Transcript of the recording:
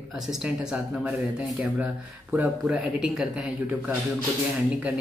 Assistant है, साथ में हमारे रहते हैं, कैमरा पूरा पूरा एडिटिंग करते हैं यूट्यूब का, अभी उनको दिया हैंडलिंग करने।